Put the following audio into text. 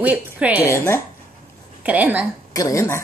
Whipped cream. Crema. Crema. Crema.